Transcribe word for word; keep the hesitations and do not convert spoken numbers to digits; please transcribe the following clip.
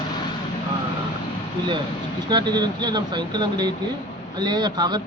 ಇಲ್ಲಿ ಕೃಷ್ಣ ಟೇಜರ್ ಅಂತಲೇ ನಮ್ಮ ಸೈಕಲ್ ಅಂಗಡಿ ಐತಿ. ಅಲ್ಲಿ ಕಾಗದ.